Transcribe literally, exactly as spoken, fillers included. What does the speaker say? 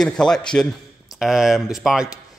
In a collection, um, this bike.